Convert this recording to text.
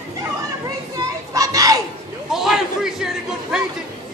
No one appreciates but me! Oh, I appreciate a good painting.